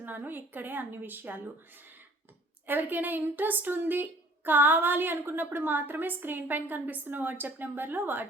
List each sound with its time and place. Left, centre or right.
0.0 s a woman's voice: right